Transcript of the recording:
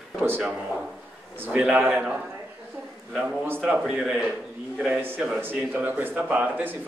Possiamo svelare, no? La mostra, aprire gli ingressi, allora si entra da questa parte, si fa.